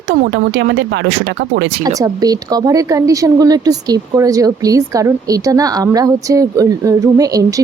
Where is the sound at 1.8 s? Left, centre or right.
Centre.